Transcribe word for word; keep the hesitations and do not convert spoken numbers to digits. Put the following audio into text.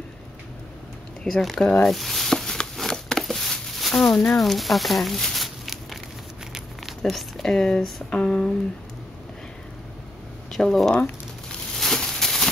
These are good. Oh no, okay. This is um, Jalua.